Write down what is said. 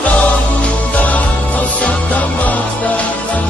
Noqu ga au sa tamata ca.